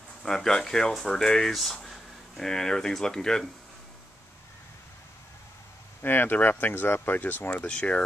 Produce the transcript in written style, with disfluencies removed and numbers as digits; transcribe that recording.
I've got kale for days, and everything's looking good. And to wrap things up, I just wanted to share